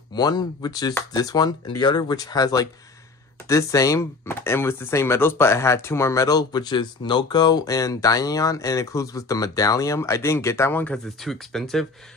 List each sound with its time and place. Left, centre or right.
0.1 s speech: centre